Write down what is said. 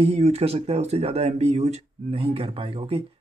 ही use कर सकता है, उससे ज़्यादा MB use नहीं कर पाएगा। ओके।